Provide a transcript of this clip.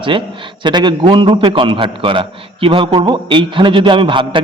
আছে সেটাকে গুণ রূপে কনভার্ট করা। কিভাবে করব? এইখানে যদি আমি ভাগটাকে